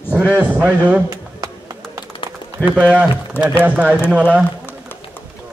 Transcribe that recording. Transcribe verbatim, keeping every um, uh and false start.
सुरेश फैजू कृपया यहाँ ड्यासमा आइदिनु होला।